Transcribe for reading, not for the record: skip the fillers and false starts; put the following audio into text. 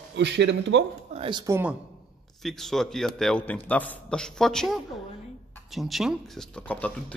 O cheiro é muito bom. A espuma fixou aqui até o tempo da fotinho. Boa, né? Tchim, tchim. Esse copo tá tudo.